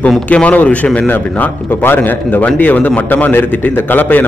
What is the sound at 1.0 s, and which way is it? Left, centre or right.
A man's voice, left.